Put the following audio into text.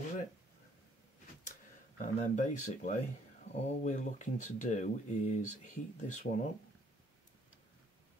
It. And then basically all we're looking to do is heat this one up.